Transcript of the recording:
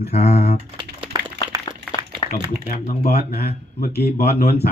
ครับ ขอบคุณครับน้องบอสนะ เมื่อกี้บอสโน้น